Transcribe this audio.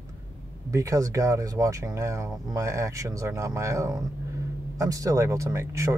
Because God is watching now, my actions are not my own. I'm still able to make choices.